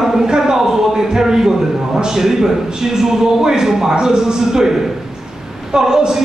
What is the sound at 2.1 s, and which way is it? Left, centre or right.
A man's voice, centre.